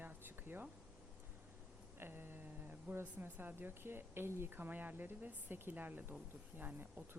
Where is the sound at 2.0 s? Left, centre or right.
Right.